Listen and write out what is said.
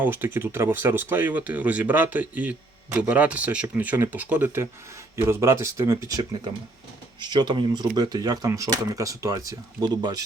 Знову ж таки, тут треба все розклеювати, розібрати і добиратися, щоб нічого не пошкодити, і розбиратися з тими підшипниками. Що там їм зробити, як там, що там, яка ситуація. Буду бачити.